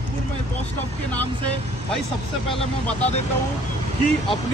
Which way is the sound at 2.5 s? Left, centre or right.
Left.